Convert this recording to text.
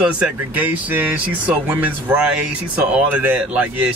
Segregation, she saw women's rights, she saw all of that. Like, yeah,